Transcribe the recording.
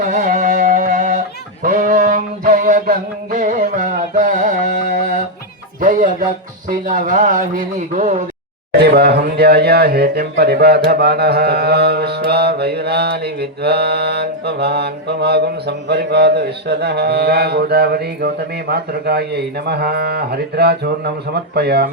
ఓం జయ గంగే మాతా జయ దక్షిణ వాహిని గో బాహం ధ్యాయ హేతిం పరిబాధమానః. విశ్వా వయునాని విద్వాన్ పమాన్ పమాగుం సంపరిపాత విశ్వతః. గంగా గోదావరి గౌతమి మాతృకాయై నమః. హరిద్రాచూర్ణం సమర్పయామి.